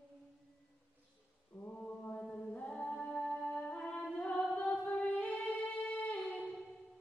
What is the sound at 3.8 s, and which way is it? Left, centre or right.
Singing, centre.